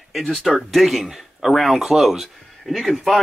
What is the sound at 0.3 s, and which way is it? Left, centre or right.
Speech, centre.